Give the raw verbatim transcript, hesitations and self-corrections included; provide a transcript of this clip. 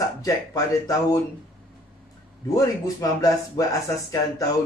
Subjek pada tahun dua ribu sembilan belas berasaskan tahun.